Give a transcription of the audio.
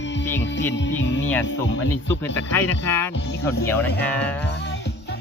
ปิ้งซี้นปิ้งเนื้อส้ม อันนี้ซุปเห็ดตะไคร้นะคะ นี่ข้าวเหนียวนะคะ